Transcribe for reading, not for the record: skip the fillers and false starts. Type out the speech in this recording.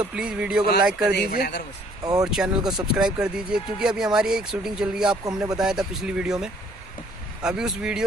तो please video को like कर दीजिए और चैनल को सब्सक्राइब कर दीजिए, क्योंकि अभी हमारी एक शूटिंग चल रही है, आपको हमने बताया था पिछली वीडियो में। अभी उस वीडियो।